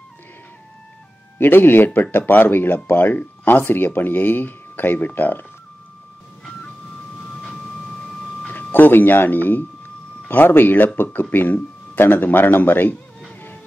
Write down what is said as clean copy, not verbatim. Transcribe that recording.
இடையில் ஏற்பட்ட பார்வை இழப்பால் ஆசிரிய பணியை கைவிட்டார். கோவை ஞானி பார்வை இழப்புக்கு பின் தனது மரணம் வரை